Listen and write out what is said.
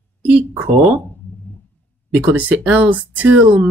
Echo, because they say L still.